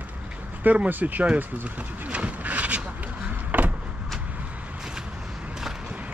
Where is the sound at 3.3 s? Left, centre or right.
Right.